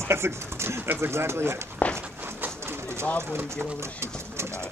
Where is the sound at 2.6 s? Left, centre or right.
Right.